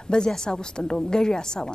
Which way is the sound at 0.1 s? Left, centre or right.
Centre.